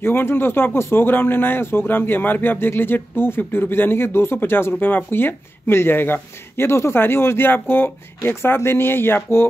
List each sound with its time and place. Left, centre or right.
0.0 s a man's voice: left